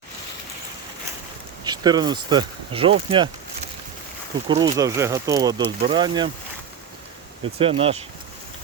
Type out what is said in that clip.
14 жовтня. Кукуруза вже готова до збирання. І це наш